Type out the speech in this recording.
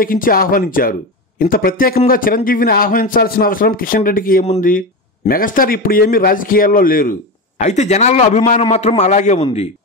ప్రత్యేకించి ఆహ్వానించారు. ఇంత ప్రత్యేకంగా చిరంజీవిని ఆహ్వానించాల్సిన అవసరం కిషన్ రెడ్డికి ఏముంది? మెగాస్టార్ ఇప్పుడు ఏమీ రాజకీయాల్లో లేరు. అయితే జనాల్లో అభిమానం మాత్రం అలాగే ఉంది.